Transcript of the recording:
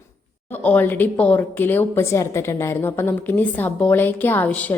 Already പോർക്കിൽ ഉപ്പ് ചേർത്തിട്ടുണ്ടായിരുന്നു. അപ്പം നമുക്കിനി സബോളയ്ക്ക് ആവശ്യമുള്ള